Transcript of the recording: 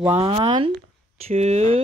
1, 2.